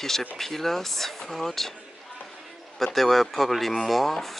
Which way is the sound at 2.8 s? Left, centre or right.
Centre.